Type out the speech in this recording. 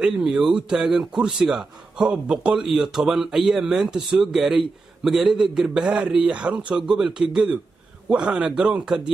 Cilmi oo u taagan kursiga Hoob 110 ayaa maanta soo gaaray magaalada Garbahaarey iyo xarunta gobolka Gedo, waxaana garoonka.